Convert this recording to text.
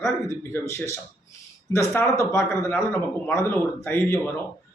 இது மிக விசேஷம். இந்த ஸ்தானத்தை பார்க்கறதுனால நமக்கு மனதில் ஒரு தைரியம் வரும்.